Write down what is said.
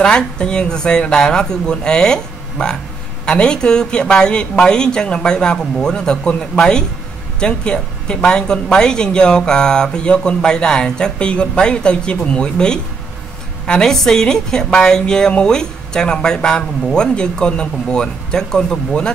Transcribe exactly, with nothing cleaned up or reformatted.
ស្រេចតែយើងសរសេរដដែលមកគឺ បួន A បាទអានេះគឺភាគបែងវាបីអញ្ចឹងដើម្បីបានប្រាំបួននឹងត្រូវគុណនឹងបីអញ្ចឹងភាគភាគបែងគុណបីយើងយកភាគយកគុណបីដែរអញ្ចឹងពីរគុណបីវាទៅជាប្រាំមួយ B អានេះ C នេះភាគបែងវាមួយអញ្ចឹងដើម្បីបានប្រាំបួនយើងគុណនឹងប្រាំបួនអញ្ចឹងគុណប្រាំបួនណា។